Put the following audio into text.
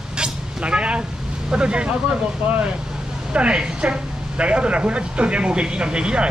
六个啊，啊，倒一个。等下是这，六个啊，倒六分，啊，倒一个无客气，共客气啊。